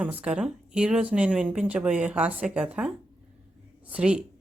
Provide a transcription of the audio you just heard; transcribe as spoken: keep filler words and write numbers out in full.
నమస్కారం. ఈరోజు నేను వినిపించబోయే హాస్య కథ శ్రీ.